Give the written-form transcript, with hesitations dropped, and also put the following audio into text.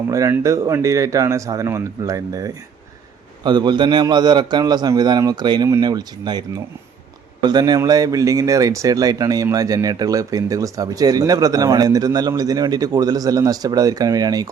നമ്മൾ രണ്ട് വണ്ടിയിലായിട്ടാണ് സാധനം വന്നിട്ടുണ്ടായിരുന്നത്. അതുപോലെ തന്നെ നമ്മൾ അത് ഇറക്കാനുള്ള സംവിധാനം നമ്മൾ ക്രെയിന് മുന്നേ വിളിച്ചിട്ടുണ്ടായിരുന്നു. അതുപോലെ തന്നെ നമ്മളെ ബിൽഡിങ്ങിന്റെ റൈറ്റ് സൈഡിലായിട്ടാണ് നമ്മളെ ജനറേറ്ററുകൾ, പ്ലിന്തുകൾ സ്ഥാപിച്ചത്. ചെറിയ പ്രതലമാണ്. എന്നിരുന്നാലും നമ്മൾ ഇതിന് വേണ്ടിയിട്ട് കൂടുതൽ സ്ഥലം നഷ്ടപ്പെടാതിരിക്കാൻ വേണ്ടിയാണ് ഈ